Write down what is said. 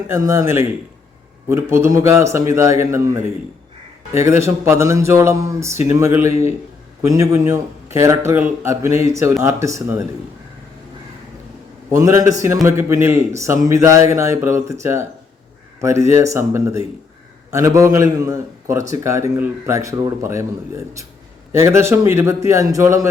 എന്ന നിലയിൽ, ഒരു പുതുമുഖ സംവിധായകൻ എന്ന നിലയിൽ ഏകദേശം 15ഓളം സിനിമകളിൽ കുഞ്ഞു കുഞ്ഞു ക്യാരക്ടറുകൾ അഭിനയിച്ച ഒരു ആർട്ടിസ്റ്റ് എന്ന നിലയിൽ ഒന്ന് രണ്ട് സിനിമയ്ക്ക് പിന്നിൽ സംവിധായകനായി പ്രവർത്തിച്ച പരിചയ സമ്പന്നതയിൽ അനുഭവങ്ങളിൽ നിന്ന് കുറച്ച് കാര്യങ്ങൾ പ്രേക്ഷകരോട് പറയാമെന്ന് വിചാരിച്ചു. ഏകദേശം 25ഓളം.